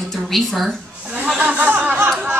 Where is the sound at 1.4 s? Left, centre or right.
Right.